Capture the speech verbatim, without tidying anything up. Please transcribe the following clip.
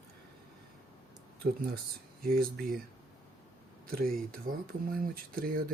Тут у нас U S B три два, по-моєму, чи три один.